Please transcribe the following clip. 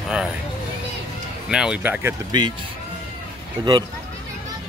All right. Now we back at the beach. We go.